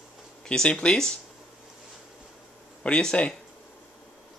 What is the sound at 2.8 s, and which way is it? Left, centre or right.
Speech, centre.